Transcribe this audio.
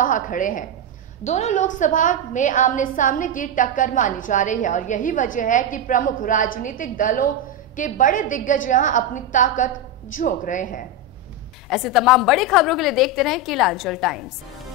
खड़े हैं। दोनों लोकसभा में आमने सामने की टक्कर मानी जा रही है और यही वजह है कि प्रमुख राजनीतिक दलों के बड़े दिग्गज यहां अपनी ताकत झोंक रहे हैं। ऐसे तमाम बड़ी खबरों के लिए देखते रहें कीलांचल टाइम्स।